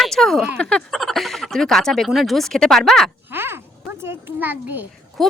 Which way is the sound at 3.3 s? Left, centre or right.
Right.